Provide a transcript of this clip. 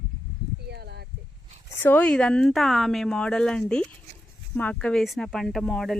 So ఇదంతా ఆమె model అండి, మా అక్క వేసిన పంట మోడల్.